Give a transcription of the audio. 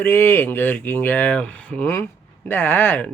எங்கே இருக்கீங்க? இந்த.